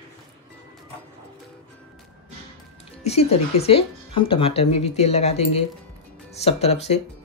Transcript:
इसी तरीके से हम टमाटर में भी तेल लगा देंगे सब तरफ से।